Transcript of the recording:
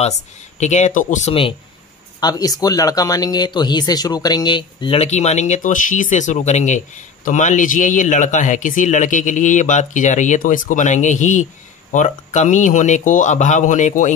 ठीक है, तो उसमें अब इसको लड़का मानेंगे तो ही से शुरू करेंगे, लड़की मानेंगे तो शी से शुरू करेंगे। तो मान लीजिए ये लड़का है, किसी लड़के के लिए ये बात की जा रही है, तो इसको बनाएंगे ही। और कमी होने को, अभाव होने को।